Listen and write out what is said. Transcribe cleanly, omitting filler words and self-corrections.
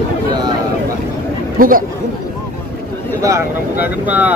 Ya, Pak. Buka. Bang, orang bukakan, Bang.